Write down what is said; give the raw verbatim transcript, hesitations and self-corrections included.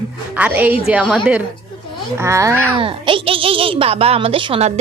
আর এই যে আমাদের, হ্যাঁ, এই এই এই এই বাবা, আমাদের সোনার।